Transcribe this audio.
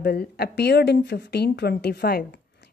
Appeared in 1525.